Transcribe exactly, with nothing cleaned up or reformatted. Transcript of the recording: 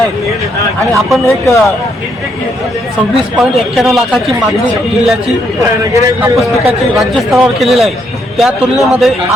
आणि आपण एक सव्वीस पॉईंट एक्क्याण्णव लाखाची मागणी जिल्ह्याची कापूस पिकाची राज्यस्तरावर केलेली आहे. त्या तुलनेमध्ये.